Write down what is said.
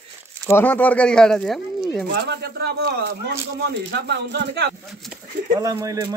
घरमा तरकारी खाएर चाहिँ घरमा त्यत्रो अब मनको मन हिसाबमा हुन्छ नि कहाँ। तँलाई मैले।